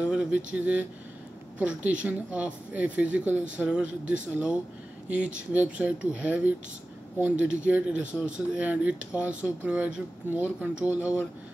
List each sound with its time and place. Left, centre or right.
0.0 s speech: centre